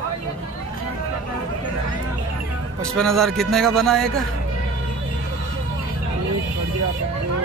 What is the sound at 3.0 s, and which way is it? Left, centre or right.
A man's voice, centre.